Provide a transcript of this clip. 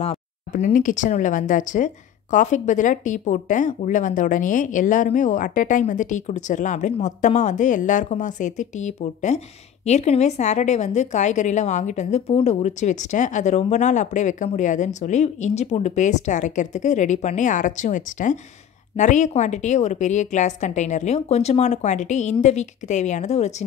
அப்படின்னு கிச்சன் உள்ளே வந்தாச்சு. காஃபிக்கு பதிலாக டீ போட்டேன். உள்ளே வந்த உடனே எல்லாருமே at a time வந்து டீ குடிச்சிடலாம் அப்படின்னு மொத்தமாக வந்து எல்லாருக்குமா சேர்த்து டீ போட்டேன். ஏற்கனவே சாட்டர்டே வந்து காய்கறிலாம் வாங்கிட்டு வந்து பூண்டை உரித்து வச்சுட்டேன். அதை ரொம்ப நாள் அப்படியே வைக்க முடியாதுன்னு சொல்லி இஞ்சி பூண்டு பேஸ்ட்டு அரைக்கிறதுக்கு ரெடி பண்ணி அரைச்சும் வச்சுட்டேன். நிறைய குவான்டிட்டியை ஒரு பெரிய கிளாஸ் கண்டெய்னர்லேயும் கொஞ்சமான குவான்டிட்டி இந்த வீக்குக்கு தேவையானது ஒரு சின்ன